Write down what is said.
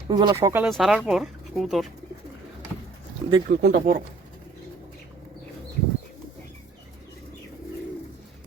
ওইগুলো সকালে ছাড়ার পর কবুতর দেখবেন কোনটা বড়।